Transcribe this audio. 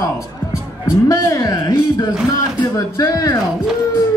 Man, he does not give a damn. Woo!